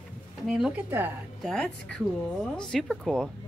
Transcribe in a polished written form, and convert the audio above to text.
I mean, look at that. That's cool. Super cool.